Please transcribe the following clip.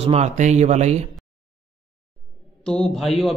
मारते हैं ये वाला ये। तो भाइयों।